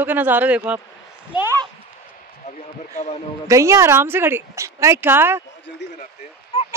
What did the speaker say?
के नज़ारे देखो आप। अब यहाँ पर कब आना होगा? गई हैं आराम से खड़ी। अरे क्या जल्दी बनाते हैं।